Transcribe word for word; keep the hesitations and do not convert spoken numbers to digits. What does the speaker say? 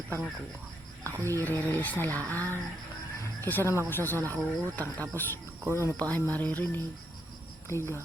Utang ko. Ako i-release na laang. Kaysa naman kung saan saan ako utang tapos kung ano pa ay maririnig. Diga.